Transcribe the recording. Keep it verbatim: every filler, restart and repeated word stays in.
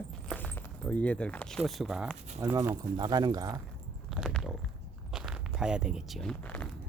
또 얘들 키로수가 얼마만큼 나가는가를 또 봐야 되겠지요.